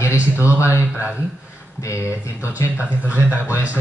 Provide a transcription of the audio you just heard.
Talleres y todo para ir para aquí. De 180, 160, que puede ser.